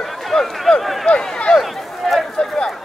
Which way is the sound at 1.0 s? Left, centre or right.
Centre.